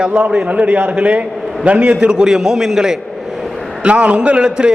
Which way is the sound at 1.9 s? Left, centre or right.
Centre.